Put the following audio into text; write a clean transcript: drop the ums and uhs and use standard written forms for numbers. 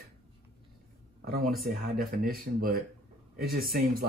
I don't want to say high definition, but it just seems